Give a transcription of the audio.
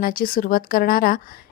सुरुवात करणारा.